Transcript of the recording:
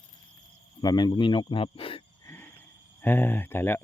ว่าแม่นบ่มีนกนะครับ เฮ้ยตายแล้ว